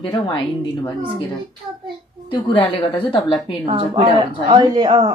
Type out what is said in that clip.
उहाँ हिँडिदिनु भयो निस्केर। त्यो कुराले गर्दा चाहिँ तपाईँलाई पेन हुन्छ, पीडा हुन्छ। अहिले।